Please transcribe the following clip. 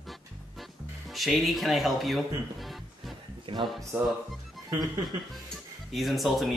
Shady, can I help you? You can help yourself. He's insulting me.